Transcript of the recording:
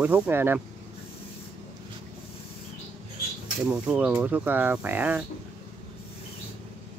Thuốc nha anh em. Để mua thuốc khỏe.